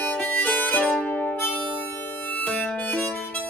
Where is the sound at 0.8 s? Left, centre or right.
Centre.